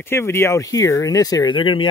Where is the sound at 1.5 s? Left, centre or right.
Left.